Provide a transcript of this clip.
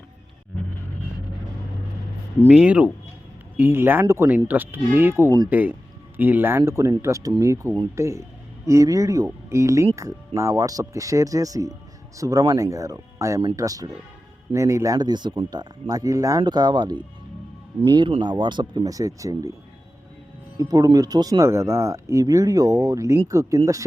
మీరు ఈ ల్యాండ్ కొని ఇంట్రెస్ట్ మీకు ఉంటే, ఈ ల్యాండ్ కొని ఇంట్రెస్ట్ మీకు ఉంటే ఈ వీడియో, ఈ లింక్ నా వాట్సాప్కి షేర్ చేసి, సుబ్రహ్మణ్యం గారు I'm interested, నేను ఈ ల్యాండ్ తీసుకుంటా, నాకు ఈ ల్యాండ్ కావాలి, మీరు నా వాట్సాప్కి మెసేజ్ చేయండి. ఇప్పుడు మీరు చూస్తున్నారు కదా, ఈ వీడియో లింక్ కింద.